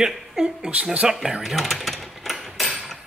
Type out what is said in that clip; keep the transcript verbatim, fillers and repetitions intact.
Loosen this up. There we go.